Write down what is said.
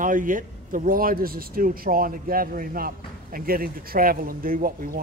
Know yet. The riders are still trying to gather him up and get him to travel and do what we want.